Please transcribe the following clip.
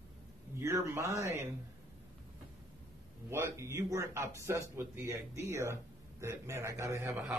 Your mind, what you weren't obsessed with the idea that, man, I got to have a house.